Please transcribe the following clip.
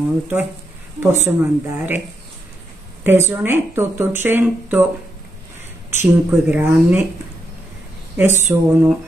Molto, possono andare. Peso netto 805 grammi e sono.